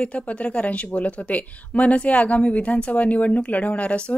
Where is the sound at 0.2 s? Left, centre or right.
Left.